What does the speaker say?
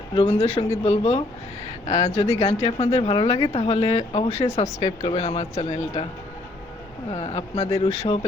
রবীন্দ্রসঙ্গীত বলবো। যদি গানটি আপনাদের ভালো লাগে তাহলে অবশ্যই সাবস্ক্রাইব করবেন আমার চ্যানেলটা। আপনাদের উৎসাহ।